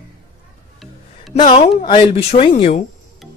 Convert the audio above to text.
Now I will be showing you.